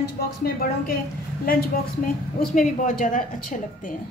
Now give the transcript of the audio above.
Lunch box में, बड़ों के लंच बॉक्स में, उसमें भी बहुत ज़्यादा अच्छे लगते हैं।